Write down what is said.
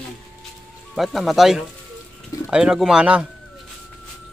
Ba't namatay? Ayaw na gumana.